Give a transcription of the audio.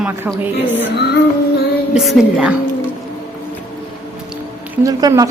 মাখা হয়ে গেছে। বিসমিল্লাহ। সুন্দর করে।